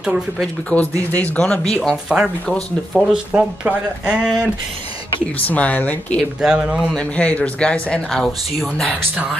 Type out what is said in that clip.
Photography page, because these days gonna be on fire because of the photos from Praga. And keep smiling, keep dabbing on them haters, guys, and I'll see you next time.